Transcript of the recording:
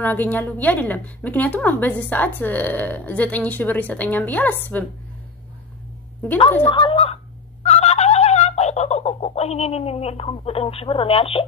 አገኛለሁ ብዬ አይደለም። ምክንያቱም አሁን በዚህ ሰዓት 9,000 ብር ይሰጠኛል ብዬ አላስብም። ግን አላህ አላህ፣ ቆይ ቆይ ቆይ ቆይ፣ እኔ የለሁም 9,000 ብር ነው ያልሽኝ?